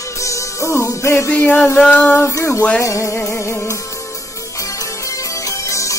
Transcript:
Ooh, baby, I love your way.